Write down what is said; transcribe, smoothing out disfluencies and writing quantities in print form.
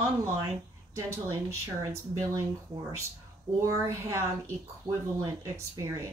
Online dental insurance billing course or have equivalent experience.